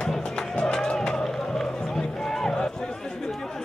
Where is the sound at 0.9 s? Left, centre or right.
Centre.